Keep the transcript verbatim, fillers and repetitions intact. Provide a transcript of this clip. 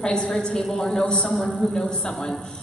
Price for a table or know someone who knows someone.